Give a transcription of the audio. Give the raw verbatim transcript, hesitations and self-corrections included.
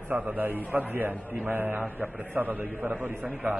Dai pazienti, ma è anche apprezzata dagli operatori sanitari.